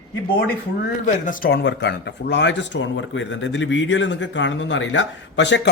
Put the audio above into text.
ഈ body full വരുന്ന stone വർക്കാണ് കേട്ടോ. ഫുള്ളായിട്ട് സ്റ്റോൺ വർക്ക് വരുന്നുണ്ട്. ഇതിൽ വീഡിയോയിൽ നിങ്ങൾക്ക് കാണുന്നൊന്നും അറിയില്ല, പക്ഷേ.